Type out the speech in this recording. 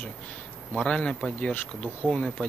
Моральная поддержка, духовная поддержка.